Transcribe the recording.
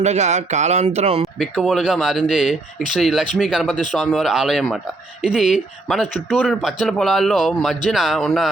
ఉండగా కాలాంతరం బిక్కవోలుగా మారింది శ్రీ లక్ష్మీ గణపతి స్వామివారి ఆలయం అన్నమాట. ఇది మన చుట్టూరు పచ్చని పొలాల్లో మధ్యన ఉన్న.